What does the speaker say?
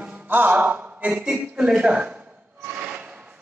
R a thick letter.